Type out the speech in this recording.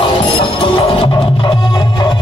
(no speech)